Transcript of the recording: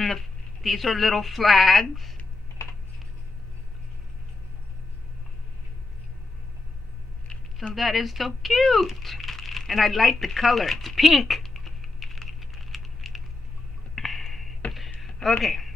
These are little flags. So that is so cute. And I like the color. It's pink. Okay.